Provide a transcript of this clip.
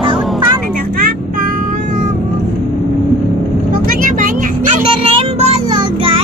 Lautan, ada kapal. Pokoknya banyak. Ada rainbow loh guys.